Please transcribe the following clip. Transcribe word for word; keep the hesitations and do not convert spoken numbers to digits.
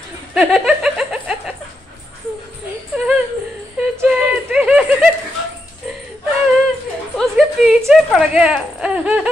उसके पीछे पड़ गया।